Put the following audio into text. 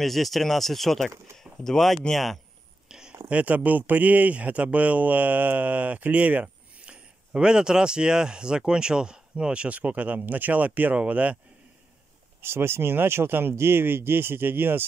Здесь 13 соток. 2 дня. Это был пырей, это был клевер. В этот раз я закончил, ну, сейчас сколько там, начало первого, да? С 8 начал, там 9, 10, 11.